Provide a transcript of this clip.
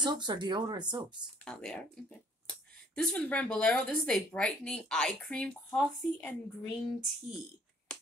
Soaps are deodorant soaps. Oh, they are? Okay. This is from the brand Bolero. This is a brightening eye cream, coffee and green tea.